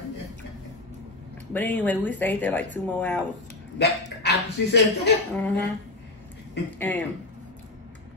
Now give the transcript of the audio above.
But anyway, we stayed there like 2 more hours. That after she said that? Mm-hmm. And